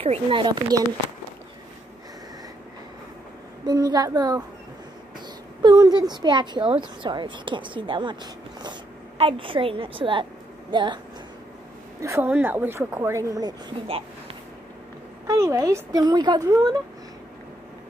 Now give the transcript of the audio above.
Straighten that up again. Then you got the spoons and spatulas. Sorry if you can't see that much. I'd straighten it so that the phone that was recording wouldn't do that. Anyways, then we got the little